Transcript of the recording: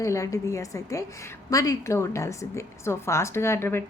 ఇలాంటి దియాస్ అయితే మన ఇంట్లో ఉండాల్సిందే. సో ఫాస్ట్గా ఆర్డర్ పెట్టి.